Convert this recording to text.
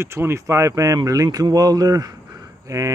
25 amp Lincoln welder. And